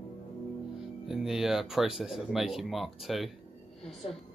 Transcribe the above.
In the process of making Mark II. No, sir.